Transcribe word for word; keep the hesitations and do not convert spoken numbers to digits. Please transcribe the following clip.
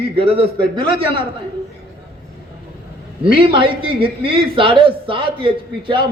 गरजच नाही, बिलच येणार नाही. मी माहिती घेतली, साडेसात एच पीच्या.